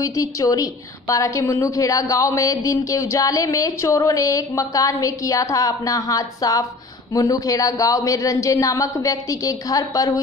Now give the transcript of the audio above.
हुई थी चोरी। पारा के मुन्नूखेड़ा गांव में दिन के उजाले में चोरों ने एक मकान में किया था अपना हाथ साफ। मुन्नूखेड़ा गांव में रंजय नामक व्यक्ति के घर पर हुई।